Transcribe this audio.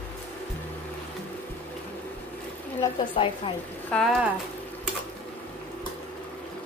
นี่เราจะใส่ไข่ค่ะ